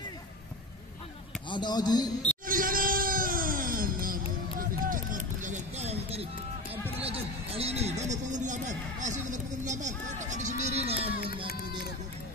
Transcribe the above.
Ada Oji di sana, namun lebih cermat penjaga gawang tadi. Kampung Legend kali ini nomor punggung 8, masih nomor punggung 8, kotak adik sendiri namun mampu direbut.